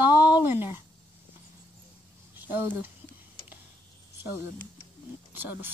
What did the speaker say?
All in there. So the